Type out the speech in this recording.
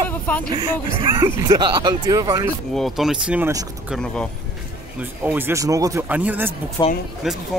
В Англия български. Да, отиваме в Англия. Уо, то наистина има нещо като карнавал. О, изглежда много готино. А ние днес буквално.